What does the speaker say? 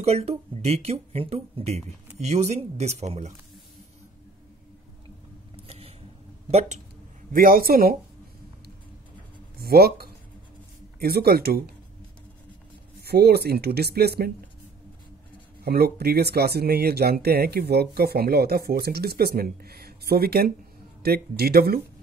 Equal to dQ into dV using this formula. But we also know work is equal to force into displacement. हम लोग previous classes में ये जानते हैं कि work का formula होता है force into displacement. So we can take dW.